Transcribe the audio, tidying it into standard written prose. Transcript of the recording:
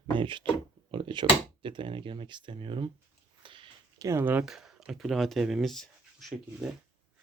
Mevcut. Oraya çok detayına girmek istemiyorum. Genel olarak akülü ATV'miz bu şekilde.